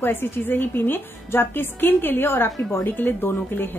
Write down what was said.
ऐसी चीजें ही पीनी है जो आपकी स्किन के लिए और आपकी बॉडी के लिए दोनों के लिए।